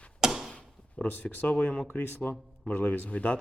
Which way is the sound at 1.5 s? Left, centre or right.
Left.